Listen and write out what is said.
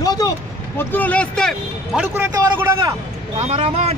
రోజు పొద్దున లేస్తే పడుకునేంత వరకు కూడా రామరామ.